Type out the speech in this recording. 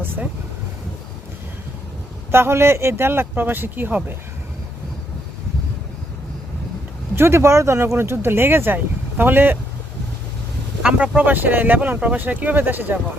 আছে। তাহলে এই 1.5 লাখ প্রবাসী কি হবে? যদি বড় ধরনের কোনো যুদ্ধ লেগে যায়, তাহলে আমরা প্রবাসীরা, লেবানন প্রবাসীরা কিভাবে দেশে যাব?